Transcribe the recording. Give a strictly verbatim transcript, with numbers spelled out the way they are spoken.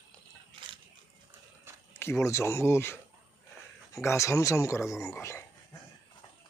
কি বড় জঙ্গল, গা ছমছম করা জঙ্গল।